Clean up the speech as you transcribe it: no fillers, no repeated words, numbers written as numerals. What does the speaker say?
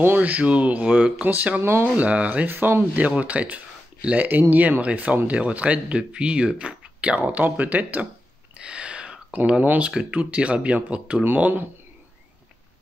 Bonjour, concernant la réforme des retraites, la énième réforme des retraites depuis 40 ans peut-être, qu'on annonce que tout ira bien pour tout le monde.